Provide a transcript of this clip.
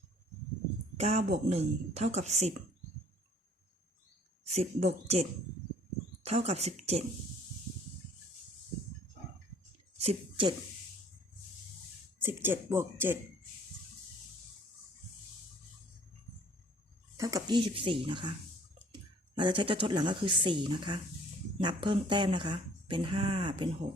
9บวก1เท่ากับ10 10บวก7เท่ากับ17 17 17บวก7เท่ากับ24นะคะ เราจะใช้ตัวทดหลังก็คือ4นะคะ นับเพิ่มแต้มนะคะ เป็น5เป็น6